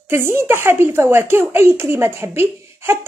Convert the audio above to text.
تزيين تاعها بالفواكه واي كريمة تحبي حتى.